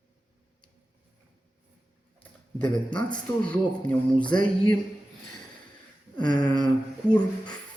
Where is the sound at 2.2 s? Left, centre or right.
Centre.